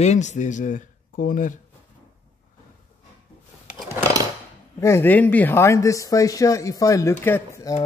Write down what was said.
There's a corner. Okay, then behind this fascia, if I look at